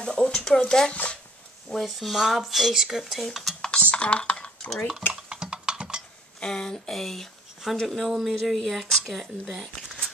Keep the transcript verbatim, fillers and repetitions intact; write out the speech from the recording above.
The Ultra Pro deck with Mob face grip tape, stock brake, and a hundred millimeter yak scat in the back.